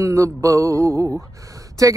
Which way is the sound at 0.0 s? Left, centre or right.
Right.